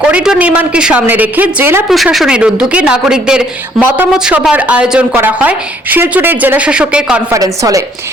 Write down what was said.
Corridor নির্মাণকে সামনে রেখে জেলা প্রশাসনের উদ্যোগে নাগরিকদের মতামত সভার আয়োজন করা হয় শিলচরের জেলাশাসকের কনফারেন্স হলে।